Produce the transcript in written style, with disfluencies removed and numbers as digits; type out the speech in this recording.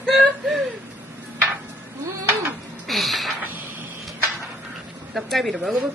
떡갈비를 먹어볼게요.